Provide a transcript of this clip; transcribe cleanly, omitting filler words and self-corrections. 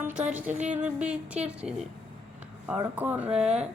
സംസാരിച്ചൊക്കെ beach എത്തിയത്. അവിടെ കുറേ.